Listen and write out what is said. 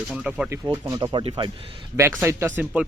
কোনোটা 44, কোনোটা 45। ব্যাক সাইডটা সিম্পল।